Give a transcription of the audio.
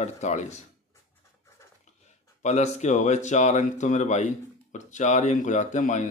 48। Plus के हो गए 4 अंक तो मेरे भाई, और 4 ही अंक हो जाते हैं माइनस।